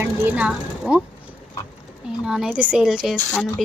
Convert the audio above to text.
నాకు నేను అనేది సేల్ చేస్తాను.